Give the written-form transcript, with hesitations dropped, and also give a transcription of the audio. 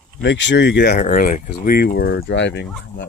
Make sure you get out here early because we were driving.